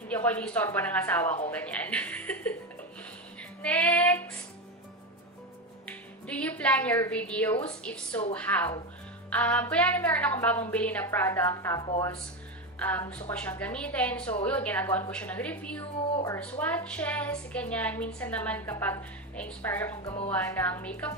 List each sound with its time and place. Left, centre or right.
0.1 s a woman's voice: centre
3.6 s a woman's voice: centre
5.9 s a woman's voice: centre
20.0 s speech: centre
20.2 s a woman's voice: centre